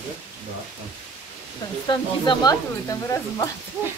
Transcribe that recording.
Да. Станки заматывают, а мы разматываем.